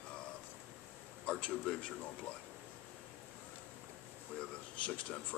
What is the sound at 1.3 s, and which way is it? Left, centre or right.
Speech, centre.